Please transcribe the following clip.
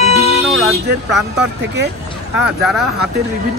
বিভিন্ন রাজ্যের প্রান্তর থেকে, হ্যাঁ, যারা হাতের বিভিন্ন